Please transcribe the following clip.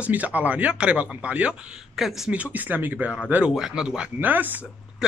سميتها الانيا قريبه لانطاليا، كان سميتو إسلامي كبيرة. داروا واحد ناض واحد الناس.